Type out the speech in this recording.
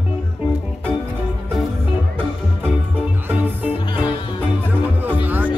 Is that one of those?